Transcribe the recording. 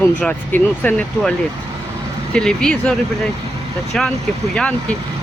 Бомжацький, ну це не туалет. Телевізори, блядь, тачанки, хуянки.